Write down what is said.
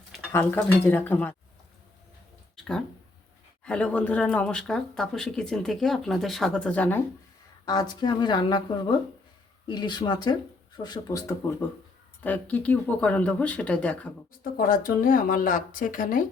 হালকা ভেজে রাখা মাছ। নমস্কার, হ্যালো বন্ধুরা, নমস্কার। তাপসী কিচেন থেকে আপনাদের স্বাগত জানাই। আজকে আমি রান্না করব ইলিশ মাছের সর্ষে পোস্ত করব। তাই কী কী উপকরণ দেবো সেটাই দেখাবো। পোস্ত করার জন্যে আমার লাগছে এখানে।